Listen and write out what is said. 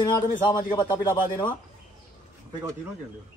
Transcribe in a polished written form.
දෙනාට මේ සමාජික පත් අපි ලබා දෙනවා. අපේ ගාව තියෙනවා කියන්නේ.